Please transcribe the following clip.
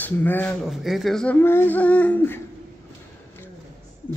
Smell of it is amazing.